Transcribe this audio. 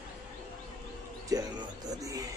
जय माता दी।